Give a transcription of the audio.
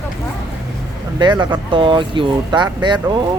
มันแดดแล้วก็ต่อคิวตากแดดโอ้